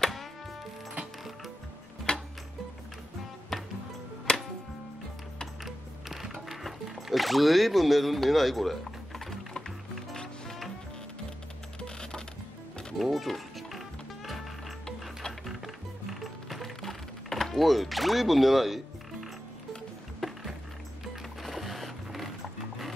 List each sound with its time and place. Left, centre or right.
2.1 s music: centre
4.3 s music: centre
5.6 s music: centre
11.8 s music: centre
12.9 s music: centre
15.4 s music: centre
20.2 s music: centre